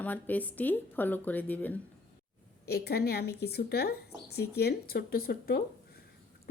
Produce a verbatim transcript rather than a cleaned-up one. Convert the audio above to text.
আমার পেজটি ফলো করে দিবেন। এখানে আমি কিছুটা চিকেন ছোট্ট ছোট্ট।